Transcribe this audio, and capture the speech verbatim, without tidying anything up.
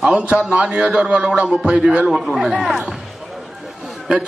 అవును సార్, నా నియోజకవర్గంలో కూడా ముప్పై ఐదు వేలు ఓట్లు ఉన్నాయి. నేను.